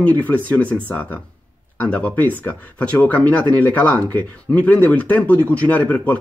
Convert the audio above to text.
Riflessione sensata. Andavo a pesca, facevo camminate nelle calanche, mi prendevo il tempo di cucinare per qualcuno.